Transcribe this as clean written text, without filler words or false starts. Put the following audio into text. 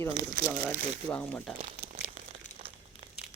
வந்து ரொட்டி வாங்குறாங்க, ரொட்டி வாங்க மாட்டாங்க.